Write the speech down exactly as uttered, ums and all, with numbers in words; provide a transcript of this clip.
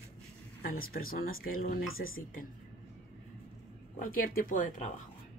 A las personas que lo necesiten. Cualquier tipo de trabajo.